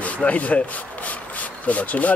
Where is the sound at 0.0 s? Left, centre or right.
Left.